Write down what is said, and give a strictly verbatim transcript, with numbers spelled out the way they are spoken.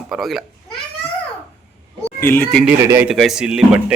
ಪರವಾಗಿಲ್ಲ. ಇಲ್ಲಿ ತಿಂಡಿ ರೆಡಿ ಆಯ್ತು ಗೈಸ್. ಇಲ್ಲಿ ಬಟ್ಟೆ.